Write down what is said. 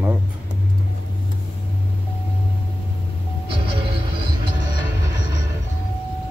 Up.